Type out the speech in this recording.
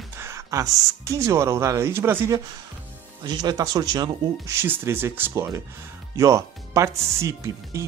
Às 15 horas, horário aí de Brasília, a gente vai estar sorteando o X13 Explorer. E ó, participe.